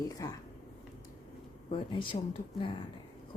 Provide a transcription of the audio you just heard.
ค่ะ เปิดให้ชมทุกหน้าเลย